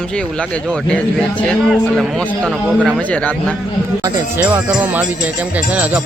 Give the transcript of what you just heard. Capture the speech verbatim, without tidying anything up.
છે એવું લાગે. જો ટેજ વેજ છે, એટલે મસ્તનો પ્રોગ્રામ છે રાતના માટે સેવા કરવામાં આવી છે. કેમ કે છે ને જો.